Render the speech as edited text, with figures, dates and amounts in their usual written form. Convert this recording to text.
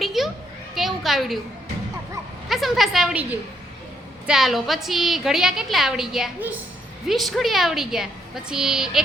ગયું? કેવું આવડ્યું? ફાસમ ફાસ આવડી ગયું. ચાલો, પછી ઘડિયા કેટલા આવડી ગયા? 20 ઘડિયા આવડી ગયા. પછી.